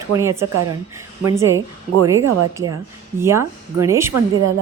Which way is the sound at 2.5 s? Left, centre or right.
Centre.